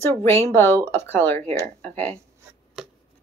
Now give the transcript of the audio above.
It's a rainbow of color here, okay?